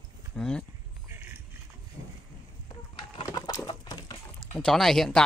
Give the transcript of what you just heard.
Đấy. Con chó này hiện tại.